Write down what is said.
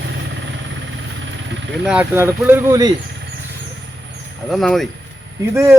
ഇപ്പൊ ഈ നാട്ടു നടപ്പുള്ളൊരു കൂലി അത് തന്നാ മതി. ഇത്.